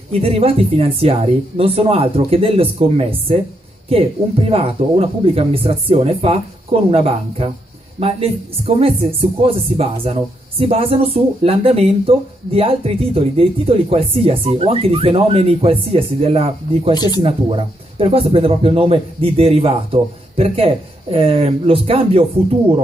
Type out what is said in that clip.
I derivati finanziari non sono altro che delle scommesse che un privato o una pubblica amministrazione fa con una banca. Ma le scommesse su cosa si basano? Si basano sull'andamento di altri titoli, dei titoli qualsiasi o anche di fenomeni qualsiasi, di qualsiasi natura. Per questo prende proprio il nome di derivato, perché lo scambio futuro.